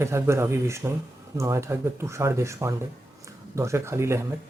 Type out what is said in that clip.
থাকবে রবি বিষ্ণোই, 9 থাকবে তুষার দেশপান্ডে, 10-এ খালিল আহমেদ।